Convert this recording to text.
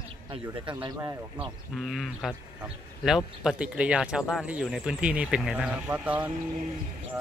ให้อยู่ในข้างในไม่ให้ออกนอก อืมครับ ครับ แล้วปฏิกิริยาชาวบ้านที่อยู่ในพื้นที่นี่เป็นไงบ้างครับ พอตอน